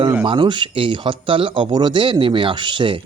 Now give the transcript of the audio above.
মানুষ এই হরতাল অবরোধে নেমে আসছে।